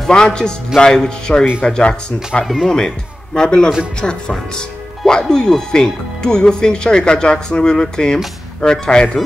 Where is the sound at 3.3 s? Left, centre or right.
Left.